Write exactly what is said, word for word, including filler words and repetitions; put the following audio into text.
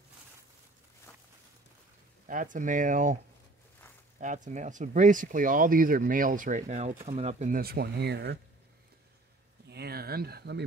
That's a male. That's a male. So basically all these are males right now coming up in this one here. And let me